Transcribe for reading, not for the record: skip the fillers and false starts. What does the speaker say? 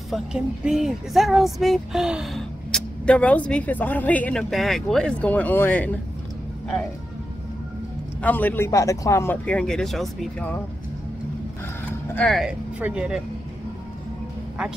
Fucking beef. Is that roast beef? The roast beef is all the way in the back. What is going on? All right. I'm literally about to climb up here and get this roast beef, y'all. All right, forget it. I